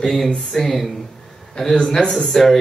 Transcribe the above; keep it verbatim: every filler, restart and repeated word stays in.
Being seen, and it is necessary.